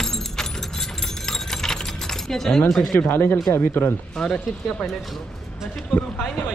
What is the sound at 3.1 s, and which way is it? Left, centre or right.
Speech, left.